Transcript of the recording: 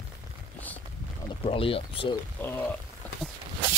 On the crawly up, so.